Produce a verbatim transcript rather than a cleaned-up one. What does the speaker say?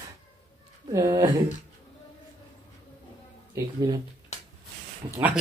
एक मिनट।